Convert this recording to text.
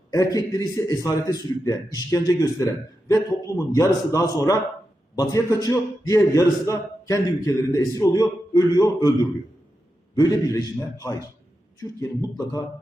Erkekleri ise esarete sürükleyen, işkence gösteren ve toplumun yarısı daha sonra batıya kaçıyor, diğer yarısı da kendi ülkelerinde esir oluyor, ölüyor, öldürülüyor. Böyle bir rejime hayır. Türkiye'nin mutlaka